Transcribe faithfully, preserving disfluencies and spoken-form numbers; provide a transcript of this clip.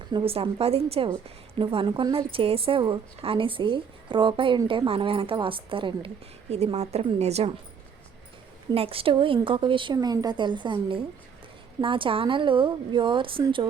నువ్వు సంపాదించావు, నువ్వు అనుకున్నది చేసావు అనేసి రూపాయి ఉంటే మన వెనక వస్తారండి. ఇది మాత్రం నిజం. నెక్స్ట్ ఇంకొక విషయం ఏంటో తెలుసా అండి, నా ఛానల్ వ్యూవర్స్ని చూ.